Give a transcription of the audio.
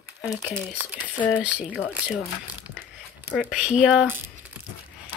Okay, so first you got to rip here.